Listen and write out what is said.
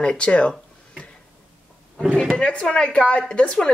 it too. Okay, the next one I got, this one